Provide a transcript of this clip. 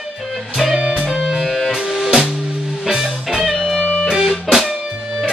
(no speech)